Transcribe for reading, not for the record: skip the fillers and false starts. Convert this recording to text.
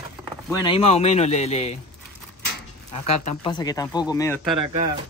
Bueno, ahí más o menos le... Acá pasa que tampoco medio estar acá.